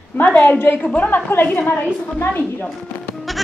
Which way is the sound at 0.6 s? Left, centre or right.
Left.